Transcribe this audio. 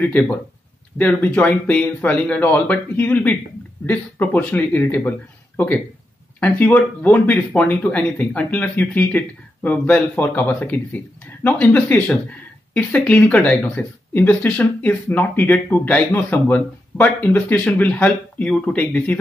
Irritable. There will be joint pain, swelling and all, but he will be disproportionately irritable. Okay. And fever won't be responding to anything until unless you treat it well for Kawasaki disease. Now, investigations. It's a clinical diagnosis. Investigation is not needed to diagnose someone, but investigation will help you to take decisions.